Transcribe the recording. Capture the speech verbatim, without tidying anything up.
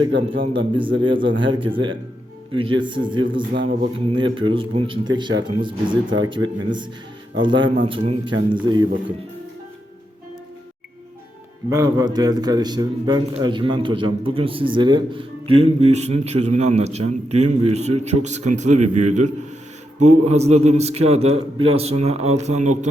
Instagram kanalından bizlere yazan herkese ücretsiz yıldızname bakımını yapıyoruz. Bunun için tek şartımız bizi takip etmeniz. Allah'a emanet olun, kendinize iyi bakın. Merhaba değerli kardeşlerim, ben Ercüment Hocam. Bugün sizlere düğün büyüsünün çözümünü anlatacağım. Düğün büyüsü çok sıkıntılı bir büyüdür. Bu hazırladığımız kağıda biraz sonra altına nokta